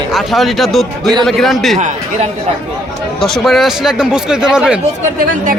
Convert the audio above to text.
18 litre দুধ দুই বেলা guarantee. হ্যাঁ, গ্যারান্টি থাকবে। দর্শক বাইরে আসলে একদম বুঝ করে দিতে পারবেন। বুঝ করে দেবেন।